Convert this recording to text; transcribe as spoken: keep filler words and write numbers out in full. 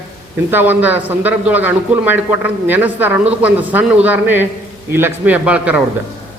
ಇಂಥ ಒಂದು ಸಂದರ್ಭದೊಳಗೆ ಅನುಕೂಲ ಮಾಡಿಕೊಟ್ರಂತ ನೆನೆಸ್ತಾರೆ ಅನ್ನೋದಕ್ಕೆ ಒಂದು ಸಣ್ಣ ಉದಾಹರಣೆ ಈ ಲಕ್ಷ್ಮೀ ಹೆಬ್ಬಾಳ್ಕರ್ ಅವ್ರದ್ದು.